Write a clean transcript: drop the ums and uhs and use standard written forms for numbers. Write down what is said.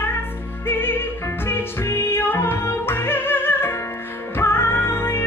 Ask thee, teach me your will while you.